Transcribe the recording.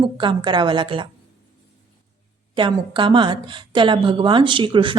मुक्काम करावा लागला. त्या मुक्कामात त्याला भगवान श्रीकृष्ण.